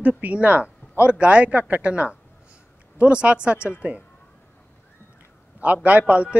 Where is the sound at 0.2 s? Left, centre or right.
Right.